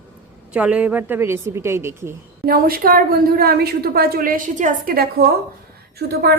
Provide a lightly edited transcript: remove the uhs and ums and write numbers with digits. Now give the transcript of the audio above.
চলো এবার তবে রেসিপিটাই দেখি। নমস্কার বন্ধুরা, আমি সুতপা চলে এসেছি আজকে। দেখো সুতপার।